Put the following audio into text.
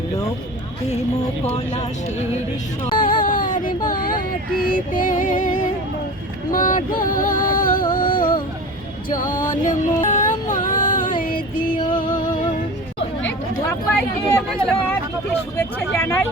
রক্তিম পলাশের মাটিতে মাগো জন্ম আমায় দিও। সবাইকে শুভেচ্ছা জানাই।